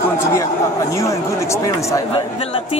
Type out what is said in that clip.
Going to be a new and good experience. The Latino.